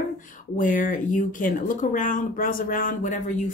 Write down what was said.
where you can look around, browse around, whatever you